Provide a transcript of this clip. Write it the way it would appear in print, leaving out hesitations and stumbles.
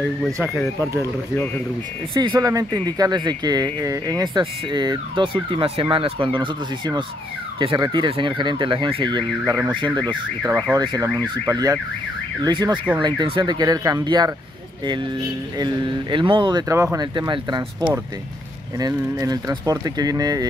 Hay un mensaje de parte del regidor Henry Buiza. Sí, solamente indicarles de que en estas dos últimas semanas, cuando nosotros hicimos que se retire el señor gerente de la agencia y la remoción de los trabajadores en la municipalidad, lo hicimos con la intención de querer cambiar el modo de trabajo en el tema del transporte, en el transporte que viene.